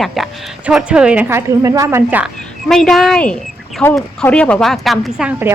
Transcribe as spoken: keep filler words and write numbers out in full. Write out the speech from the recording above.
อยากจะชดเชยนะคะ ถึงแม้ว่ามันจะไม่ได้เขาเขาเรียกแบบว่ากรรมที่สร้างไปแล้ว